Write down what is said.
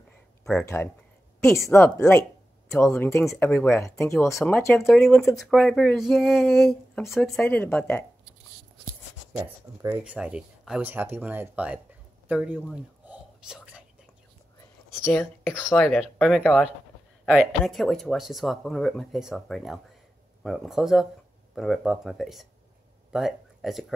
Prayer time. Peace, love, light to all living things everywhere. Thank you all so much. I have 31 subscribers. Yay! I'm so excited about that. Yes, I'm very excited. I was happy when I had 5. 31. Oh, I'm so excited. Thank you. Still excited. Oh my God. All right, and I can't wait to wash this off. I'm going to rip my face off right now. I'm going to rip my clothes off. I'm going to rip off my face. But as a